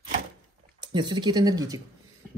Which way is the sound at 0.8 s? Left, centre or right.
Centre.